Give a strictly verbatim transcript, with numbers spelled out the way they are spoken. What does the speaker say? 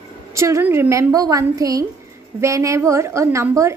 Children, remember one thing. Whenever a number